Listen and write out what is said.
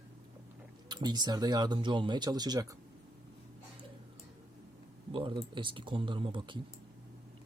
Bilgisayarda yardımcı olmaya çalışacak. Bu arada eski konularıma bakayım.